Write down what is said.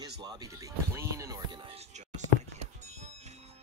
His lobby to be clean and organized, just like him.